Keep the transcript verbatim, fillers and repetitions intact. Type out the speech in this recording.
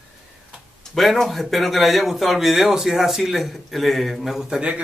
Bueno, espero que les haya gustado el video. Si es así, les, les, me gustaría que